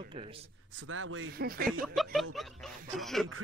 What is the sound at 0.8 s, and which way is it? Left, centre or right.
Speech, right.